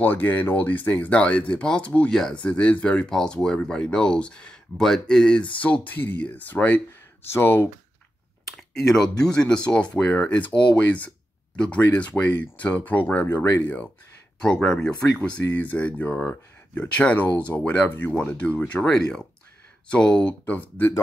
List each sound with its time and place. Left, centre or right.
0.0 s speech: left
8.5 s speech: centre